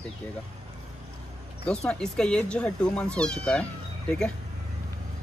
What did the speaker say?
देखिएगा दोस्तों, इसका एज जो है 2 मंथ्स हो चुका है, ठीक है।